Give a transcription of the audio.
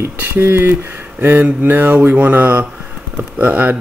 And now we want to add